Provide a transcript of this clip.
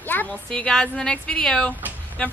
Yep. And we'll see you guys in the next video. Don't